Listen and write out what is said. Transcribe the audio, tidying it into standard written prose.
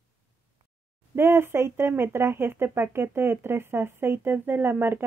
De aceite me traje este paquete de 3 aceites de la marca